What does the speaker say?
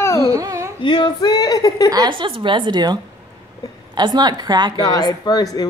You don't see it? That's just residue. That's not crackers. Nah, at first it